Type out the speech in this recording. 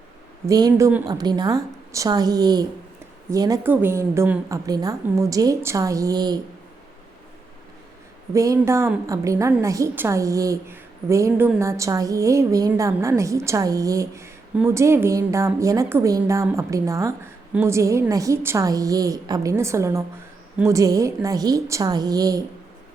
வேண்டும் அப்படின்னா சாஹியே. எனக்கு வேண்டும் அப்படின்னா முஜே சாஹியே. வேண்டாம் அப்படின்னா நஹி சாஹியே. வேண்டும்னா சாஹியே, வேண்டாம்னா நஹி சாஹியே. முஜே வேண்டாம், எனக்கு வேண்டாம் அப்படின்னா முஜே நஹி சாஹியே அப்படின்னு சொல்லணும். முஜே நஹி சாஹியே.